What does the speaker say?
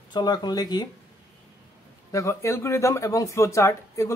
চলো এখন লিখি। দেখো, অ্যালগরিদম এবং ফ্লোচার্ট এগুলো।